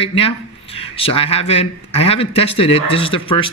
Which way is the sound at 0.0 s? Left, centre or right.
Left.